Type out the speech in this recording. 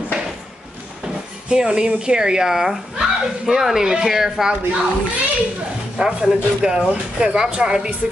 He don't even care, y'all. He don't even care if I leave. I'm finna just go because I'm trying to be